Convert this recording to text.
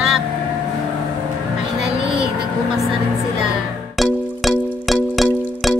Finally, nagbukas na rin sila.